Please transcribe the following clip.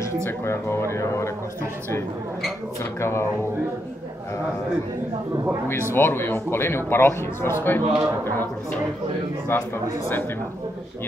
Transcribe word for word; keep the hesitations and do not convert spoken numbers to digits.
Koja govori o rekonstrukciji crkava u, u Izvoru i u okolini, u parohiji izvorskoj. U trenutku sam zastao da se setim.